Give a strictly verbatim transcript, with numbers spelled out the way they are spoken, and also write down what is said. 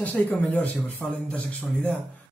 Xa sei que o mellor se vos falo de intersexualidade.